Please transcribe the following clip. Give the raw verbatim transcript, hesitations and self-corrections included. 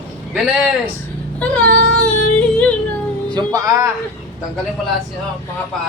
Bilis! Aray! Yung paa. Tanggalin mo lahat yung mga paa.